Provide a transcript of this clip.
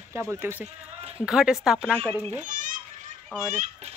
क्या बोलते हैं उसे, घट स्थापना करेंगे। और।